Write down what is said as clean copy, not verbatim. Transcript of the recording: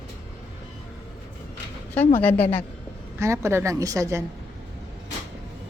Saan maganda na? Hanap ko daw ng isa dyan.